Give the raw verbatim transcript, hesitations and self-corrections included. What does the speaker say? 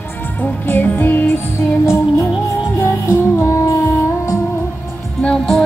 O que existe no mundo atual não.